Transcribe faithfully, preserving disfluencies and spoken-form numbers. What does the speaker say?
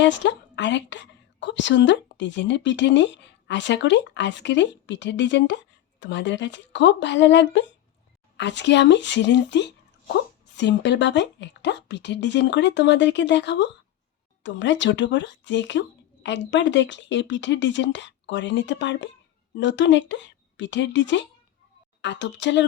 আসলাম আর একটা খুব সুন্দর ডিজাইনের পিঠে নিয়ে। আশা করি আজকের এই পিঠের ডিজাইনটা তোমাদের কাছে খুব ভালো লাগবে। আজকে আমি সিরিঞ্জ দিয়ে খুব সিম্পলভাবে একটা পিঠের ডিজাইন করে তোমাদেরকে দেখাবো। তোমরা ছোট বড় যে কেউ একবার দেখলে এই পিঠের ডিজাইনটা করে নিতে পারবে। নতুন একটা পিঠের ডিজাইন। আতপ চালের।